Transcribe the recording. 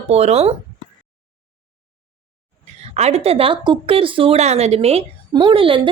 போகிறோம். அடுத்ததாக குக்கர் சூடானதுமே 3லேருந்து